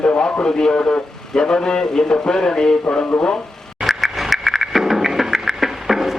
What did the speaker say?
வாக்குறுதியோடு எமது இந்த பேரணியை தொடங்குவோம்.